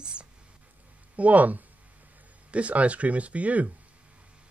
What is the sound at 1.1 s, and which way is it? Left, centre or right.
Speech, right.